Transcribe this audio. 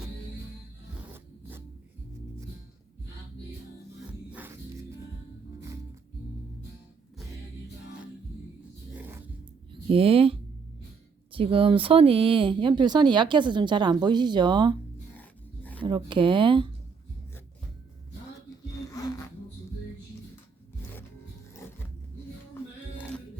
여기 지금 선이, 연필 선이 약해서 좀 잘 안 보이시죠? 이렇게.